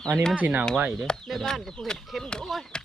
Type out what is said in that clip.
อันนี้มันสิหนาวไว้เด้ ในบ้านกับผู้เห็ดเค็มก็โอ้ย